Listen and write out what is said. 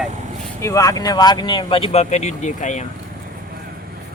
એ વાઘ ને બધી બકરીઓ જ દેખાય એમ.